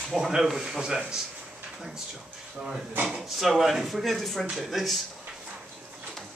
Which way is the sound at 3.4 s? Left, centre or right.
Centre.